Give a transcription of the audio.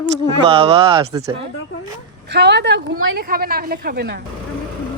বাবা আসতে চায়। খাওয়া দাওয়া ঘুমাইলে খাবে, না হলে খাবে না।